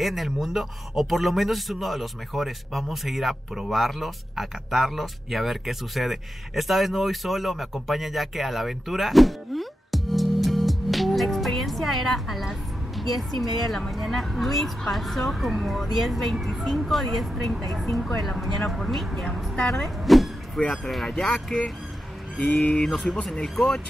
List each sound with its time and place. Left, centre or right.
0.0 s a woman's voice: centre
22.6 s speech: centre